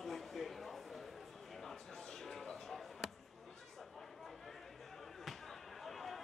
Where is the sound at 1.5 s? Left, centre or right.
Centre.